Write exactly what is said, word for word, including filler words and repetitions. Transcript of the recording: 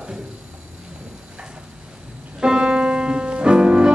(no speech)